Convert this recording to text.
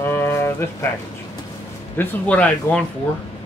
This package. This is what I had gone for.